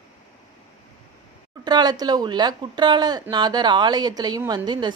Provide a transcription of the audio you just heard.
குற்றாலத்தில் உள்ள குற்றாலநாதர் ஆலயத்திலையும் வந்து இந்த